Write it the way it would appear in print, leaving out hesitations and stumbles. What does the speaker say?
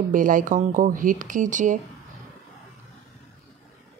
Bell icon को hit कीजिए।